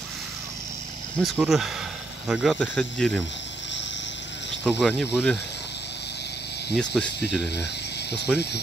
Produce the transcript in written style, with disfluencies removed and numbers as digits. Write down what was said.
Мы скоро рогатых отделим, чтобы они были не с посетителями. Посмотрите.